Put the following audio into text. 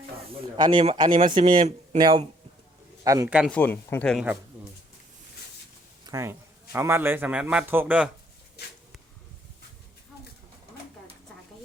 อันนี้มันสิมีแนว อันกันฝุ่นทางเทิงครับ ให้เอามัดเลยสมัยมัดทกเด้อ มันก็จาก